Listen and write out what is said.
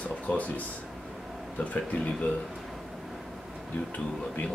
Of course, is the fatty liver due to being